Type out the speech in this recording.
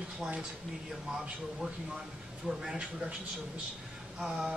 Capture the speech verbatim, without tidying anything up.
Clients at MediaMobz who are working on through our managed production service. Uh,